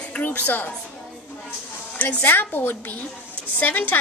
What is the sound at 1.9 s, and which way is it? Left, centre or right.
A woman's voice, left.